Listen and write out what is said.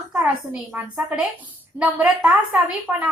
अहंकार असू नये. माणसाकडे नम्रता असावी, पण.